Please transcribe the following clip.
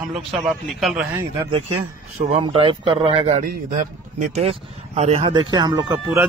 हम लोग सब आप निकल रहे हैं। इधर देखिए शुभम ड्राइव कर रहा है गाड़ी, इधर नितेश, और यहाँ देखिए हम लोग का पूरा।